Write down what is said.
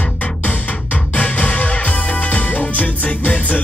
Won't you take me to